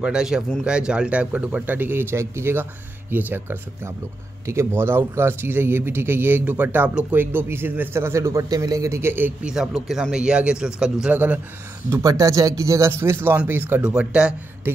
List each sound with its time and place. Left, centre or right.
0.0 s a man's voice: centre; by 2.6 s right
3.1 s speech: right
8.4 s a man's voice: right
9.4 s a man's voice: centre
11.1 s speech: right
12.0 s speech: right
12.9 s speech: right
13.8 s a man's voice: centre